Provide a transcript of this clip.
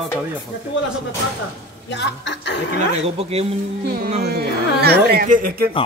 Todavía, ya estuvo la sopa pata. Ya. Es que la regó porque es un montón de No, es que.